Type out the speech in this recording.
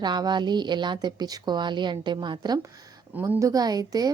రావాలి, ఎలా తెప్పించుకోవాలి అంటే మాత్రం ముందుగా అయితే.